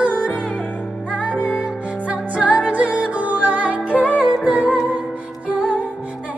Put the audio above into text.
우리 나를 상처를 주고 I can't yeah.